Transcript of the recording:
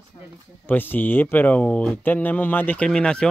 Pues sí, pero tenemos más discriminación.